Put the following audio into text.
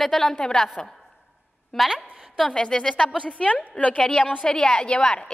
El antebrazo, ¿vale? Entonces, desde esta posición lo que haríamos sería llevar